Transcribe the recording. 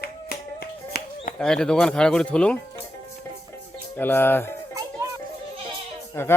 এটা দোকান খাড়া করে থুলুম। এলা কাকা।